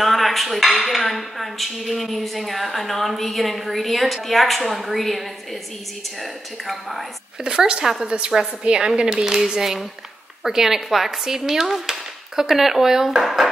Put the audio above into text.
Not actually vegan, I'm cheating and using a non-vegan ingredient. The actual ingredient is easy to come by. For the first half of this recipe, I'm going to be using organic flaxseed meal, coconut oil,